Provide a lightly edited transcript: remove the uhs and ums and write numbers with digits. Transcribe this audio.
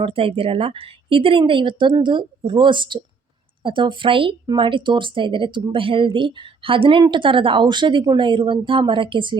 ನೋಡ್ತಾ ಇದ್ದೀರಲ್ಲ, ಇದರಿಂದ ಇವತ್ತೊಂದು ರೋಸ್ಟ್ ಅಥವಾ ಫ್ರೈ ಮಾಡಿ ತೋರಿಸ್ತಾ ಇದ್ದಾರೆ. ತುಂಬ ಹೆಲ್ದಿ, 18 ಥರದ ಔಷಧಿ ಗುಣ ಇರುವಂತಹ ಮರಕೆಸು.